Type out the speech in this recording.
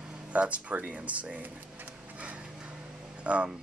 That's pretty insane.